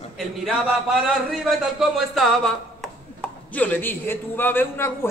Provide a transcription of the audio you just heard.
Él miraba para arriba y tal como estaba. Yo le dije, tú vas a ver un agujero.